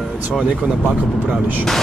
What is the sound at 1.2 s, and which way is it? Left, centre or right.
Speech, right.